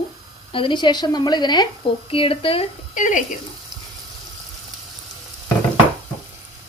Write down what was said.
അതിനുശേഷം നമ്മൾ ഇവനെ പൊക്കിയെടുത്ത് ഇതിലേക്കിടുന്നു.